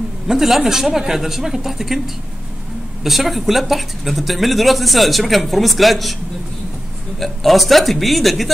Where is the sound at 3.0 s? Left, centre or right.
Centre.